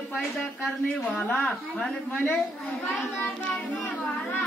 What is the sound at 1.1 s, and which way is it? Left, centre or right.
A child's voice, left.